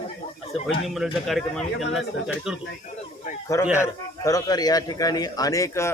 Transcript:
असं भजनी मंडळाचा कार्यक्रम आम्ही त्यांना सहकार्य करतो. खरोखर खरोखर या ठिकाणी अनेक.